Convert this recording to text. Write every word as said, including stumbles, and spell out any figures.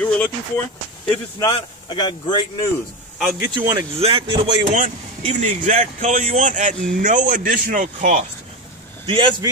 You were looking for? If it's not, I got great news. I'll get you one exactly the way you want, even the exact color you want, at no additional cost. The S V.